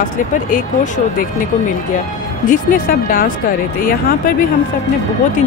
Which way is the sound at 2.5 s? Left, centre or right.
Left.